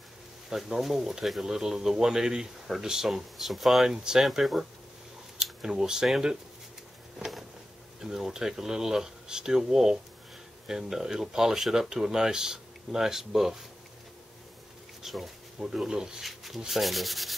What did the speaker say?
Like normal, we'll take a little of the 180 or just some fine sandpaper, and we'll sand it, and then we'll take a little steel wool, and it'll polish it up to a nice, nice buff. So we'll do a little sanding.